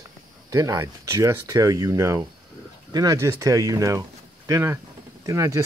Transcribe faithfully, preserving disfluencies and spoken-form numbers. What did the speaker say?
Didn't I just tell you no? Didn't I just tell you no? Didn't I? Didn't I just